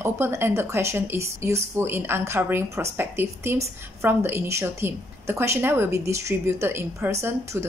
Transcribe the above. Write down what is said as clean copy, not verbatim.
Open-ended question is useful in uncovering prospective themes from the initial theme. The questionnaire will be distributed in person to the